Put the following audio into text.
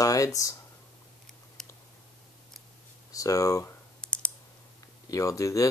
Sides. So you'll do this.